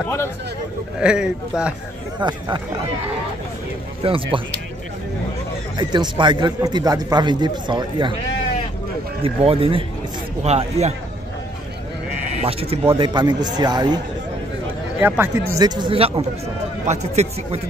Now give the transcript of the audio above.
Eita. Tem uns aí tem uns pais grande quantidade para vender, pessoal. Aí, ó. De bode, né? Esses porra aí, ó. Bastante bode aí para negociar aí. É a partir de 200 você já compra, pessoal. A partir de 150,